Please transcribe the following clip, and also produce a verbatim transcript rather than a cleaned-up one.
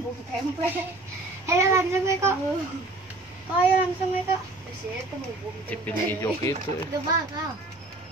Tempe. Ayo langsung we kok. Kok ayo langsung we kok. T V-nya hijau gitu. Gak bakal.